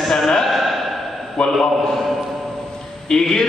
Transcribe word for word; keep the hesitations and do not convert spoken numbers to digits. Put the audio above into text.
السماء والأرض. Igir.